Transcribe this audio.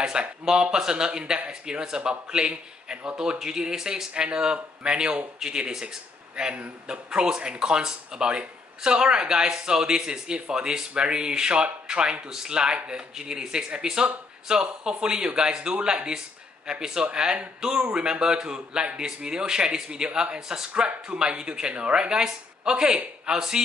Like more personal in-depth experience about playing an auto GT86 and a manual GT86 and the pros and cons about it. So alright guys, so this is it for this very short trying to slide the GT86 episode. So hopefully you guys do like this episode and do remember to like this video, share this video out and subscribe to my YouTube channel, alright guys? Okay, I'll see